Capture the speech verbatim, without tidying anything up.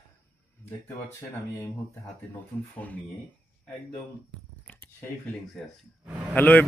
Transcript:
দেখতে পাচ্ছেন, আমি এই মুহূর্তে হাতে নতুন ফোন নিয়ে একদম সেই ফিলিংসে আছি। হ্যালো।